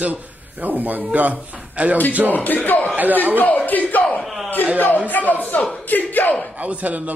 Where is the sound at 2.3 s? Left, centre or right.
Left.